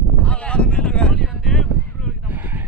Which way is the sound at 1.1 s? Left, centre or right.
Centre.